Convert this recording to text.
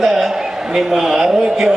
ನಿಮ್ಮ ಆರೋಗ್ಯ.